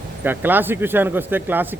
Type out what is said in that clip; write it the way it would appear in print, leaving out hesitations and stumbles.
ఇక క్లాసిక్ విషయానికి వస్తే క్లాసిక్.